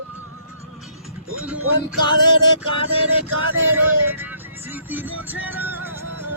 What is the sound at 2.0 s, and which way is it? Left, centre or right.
Speech, centre.